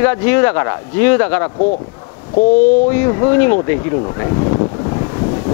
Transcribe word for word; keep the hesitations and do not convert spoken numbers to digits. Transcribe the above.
が自由だから、自由だからこう、こういうふうにもできるのね。